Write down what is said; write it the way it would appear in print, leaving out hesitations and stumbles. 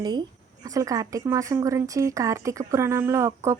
అసలు కార్తీక మాసం గురించి కార్తీక పురాణంలో ఒక్కొక్క.